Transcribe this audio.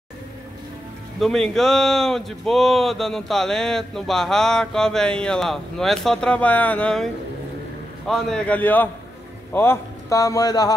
Domingão, de boa, dando um talento no barraco, ó a veinha lá. Não é só trabalhar não, hein? Ó a nega ali, ó. Ó o tamanho da